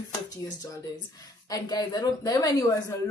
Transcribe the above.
50 US dollars. And guys, that money was a